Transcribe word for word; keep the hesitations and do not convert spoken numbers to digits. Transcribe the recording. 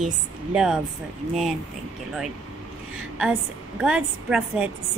Is love. Amen. Thank you, Lord. As God's prophet.